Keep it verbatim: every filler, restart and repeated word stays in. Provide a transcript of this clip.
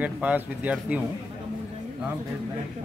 पास विद्यार्थी हूँ।